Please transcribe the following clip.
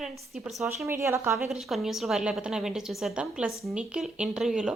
Friends, ఇప్పుడు social మీడియాలో కావ్య గురించి కొన్ని న్యూస్లు వైరల్ అయిపోతున్నాయి, ఏంటో చూసేద్దాం. ప్లస్ నిఖిల్ ఇంటర్వ్యూలో.